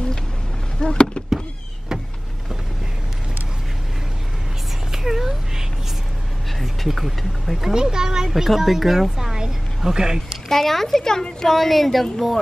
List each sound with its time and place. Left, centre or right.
0.7 s a sound: left
4.9 s cat: centre
6.9 s speech: centre
7.7 s a child's voice: centre
8.3 s speech: centre
10.5 s a child's voice: centre